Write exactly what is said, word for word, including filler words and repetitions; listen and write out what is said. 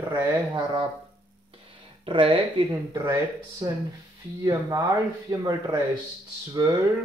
drei herab. drei geht in dreizehn viermal, vier mal drei ist zwölf.